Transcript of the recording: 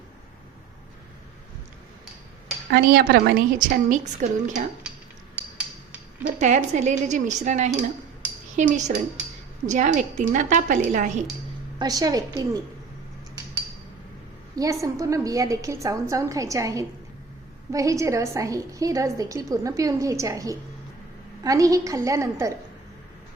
आणि याप्रमाणे हे छान मिक्स करून घ्या. व तयार झालेले जे मिश्रण आहे ना, हे मिश्रण ज्या व्यक्तींना ताप आलेला आहे अशा व्यक्तींनी या संपूर्ण बिया देखील चावून चावून खायच्या आहेत व हे जे रस आहे हे रस देखील पूर्ण पिऊन घ्यायचे आहे. आणि हे खाल्ल्यानंतर.